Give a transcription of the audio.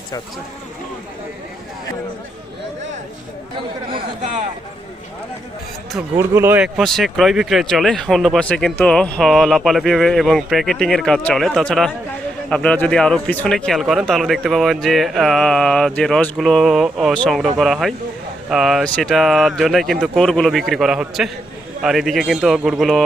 আচ্ছা আচ্ছা। তো গুড়গুলো এক পাশে ক্রয় বিক্রয় চলে, অন্য পাশে কিন্তু লাপালাপি এবং প্যাকেটিংয়ের কাজ চলে। তাছাড়া আপনারা যদি আরও পিছনে খেয়াল করেন তাহলে দেখতে পাবেন যে যে রসগুলো সংগ্রহ করা হয় সেটার জন্য কিন্তু কোরগুলো বিক্রি করা হচ্ছে। আর এদিকে কিন্তু গুড়গুলো।